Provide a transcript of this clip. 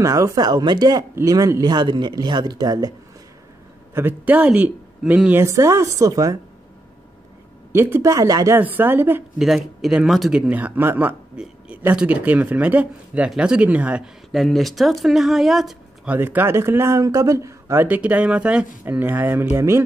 معروفة أو مدى لمن؟ لهذه الدالة. فبالتالي من يسار الصفر يتبع الأعداد السالبة، لذلك إذا ما توجد نهاية، لا توجد قيمة في المدى، لذلك لا توجد نهاية، لأن يشترط في النهايات، وهذه القاعدة قلناها من قبل وأعد كده مرة ثانية، النهاية من اليمين.